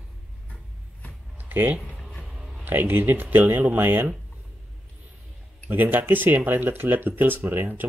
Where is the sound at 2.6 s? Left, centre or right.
Right.